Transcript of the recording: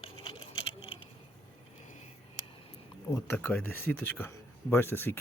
От така йде сіточка. Бачите, скільки.